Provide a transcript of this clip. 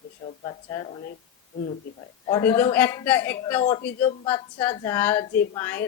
এসব বাচ্চার অনেক উন্নতি হয়। অটিজম একটা একটা অটিজম বাচ্চা যার যে মায়ের।